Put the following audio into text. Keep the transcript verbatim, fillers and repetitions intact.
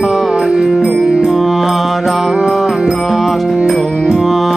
তোমার আকাশ তোমার।